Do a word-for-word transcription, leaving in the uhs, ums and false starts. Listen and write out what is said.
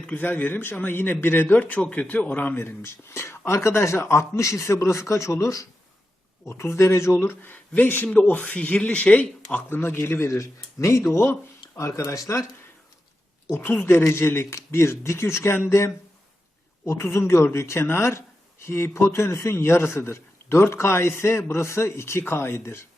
Güzel verilmiş ama yine bire dört çok kötü oran verilmiş. Arkadaşlar altmış ise burası kaç olur? otuz derece olur. Ve şimdi o sihirli şey aklına geliverir. Neydi o? Arkadaşlar otuz derecelik bir dik üçgende otuzun gördüğü kenar hipotenüsün yarısıdır. dört K ise burası iki K'dir.